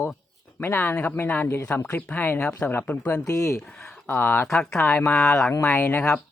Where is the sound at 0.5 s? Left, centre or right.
Left.